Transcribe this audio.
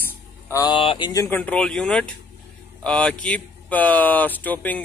Engine control unit keep stopping.